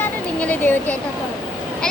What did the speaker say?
നിങ്ങൾ ദൈവത്തെ.